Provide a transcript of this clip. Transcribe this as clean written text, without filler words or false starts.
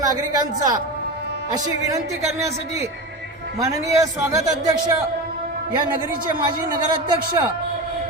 नागरिकांचा अशी विनंती करण्यासाठी माननीय स्वागत अध्यक्ष, या नगरीचे माजी नगराध्यक्ष.